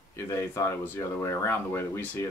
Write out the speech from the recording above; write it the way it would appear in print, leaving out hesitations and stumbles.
They thought it was the other way around, the way that we see it.